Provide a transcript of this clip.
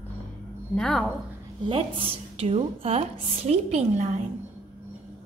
Now let's do a sleeping line.